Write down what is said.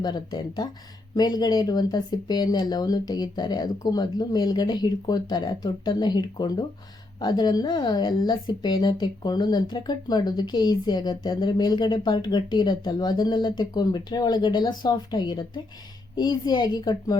ಬರುತ್ತೆ ಅಂತ. ಮೇಲ್ಗಡೆ ಇರುವಂಥ ಸಿಪ್ಪೆಯನ್ನೆಲ್ಲವನ್ನು ತೆಗಿತಾರೆ. ಅದಕ್ಕೂ ಮೊದಲು ಮೇಲ್ಗಡೆ ಹಿಡ್ಕೊಳ್ತಾರೆ. ಆ ತೊಟ್ಟನ್ನು ಹಿಡ್ಕೊಂಡು ಅದನ್ನು ಎಲ್ಲ ಸಿಪ್ಪೆಯನ್ನು ತೆಕ್ಕೊಂಡು ನಂತರ ಕಟ್ ಮಾಡೋದಕ್ಕೆ ಈಸಿ ಆಗುತ್ತೆ. ಅಂದರೆ ಮೇಲ್ಗಡೆ ಪಾರ್ಟ್ ಗಟ್ಟಿ ಇರುತ್ತಲ್ವ, ಅದನ್ನೆಲ್ಲ ತೆಕ್ಕೊಂಡ್ಬಿಟ್ರೆ ಒಳಗಡೆ ಎಲ್ಲ ಸಾಫ್ಟ್ ಆಗಿರುತ್ತೆ, ಈಸಿಯಾಗಿ ಕಟ್.